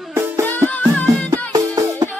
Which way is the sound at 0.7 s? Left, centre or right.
Left.